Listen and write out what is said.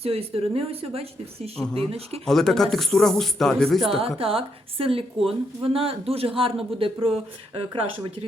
Цієї сторони, ось, бачите, всі щетиночки. Але така Вона текстура густа, дивись, така. Так, силікон. Вона дуже гарно буде прокрашувати.